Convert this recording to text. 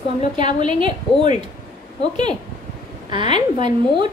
हम लोग क्या बोलेंगे? Old. Okay, and one more.